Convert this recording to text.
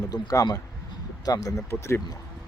Думками там, де не потрібно.